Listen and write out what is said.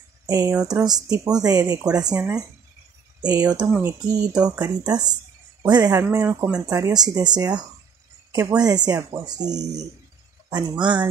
Otros tipos de decoraciones, otros muñequitos, caritas. Puedes dejarme en los comentarios si deseas, qué puedes desear, pues, si animales.